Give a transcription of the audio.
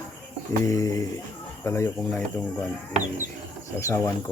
Palayo ko muna itong kuan, i sausawan ko.